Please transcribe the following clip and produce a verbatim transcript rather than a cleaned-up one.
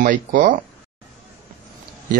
Maiko.